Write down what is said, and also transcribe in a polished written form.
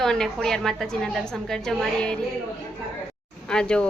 અને ખોડિયાર માતાજીના દર્શન કરજો મારી એરી. આ જો.